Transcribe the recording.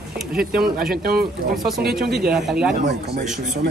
A gente tem um, como se fosse um gritinho de guerra, tá ligado? Calma aí, calma aí, deixa eu só.